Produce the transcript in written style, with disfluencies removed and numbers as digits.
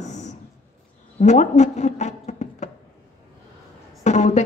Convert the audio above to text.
What would you like to become? So the